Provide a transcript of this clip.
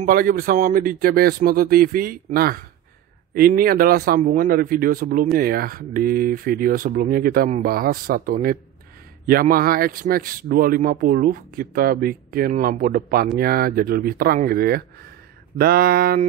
Jumpa lagi bersama kami di CBS Moto TV. Nah, ini adalah sambungan dari video sebelumnya ya. Di video sebelumnya kita membahas satu unit Yamaha XMAX 250. Kita bikin lampu depannya jadi lebih terang gitu ya. Dan